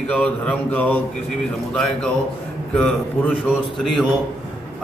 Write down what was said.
का हो, धर्म का हो, किसी भी समुदाय का हो, पुरुष हो, स्त्री हो।